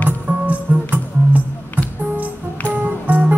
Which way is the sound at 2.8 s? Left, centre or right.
Right.